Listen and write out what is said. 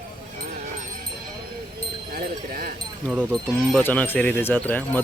ನಾಳೆ ಬರ್ತೀರಾ? ನೋಡೋದು ತುಂಬ ಚೆನ್ನಾಗಿ ಸೇರಿದೆ ಜಾತ್ರೆ.